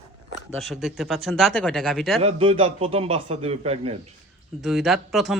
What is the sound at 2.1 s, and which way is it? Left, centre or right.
A man's voice, right.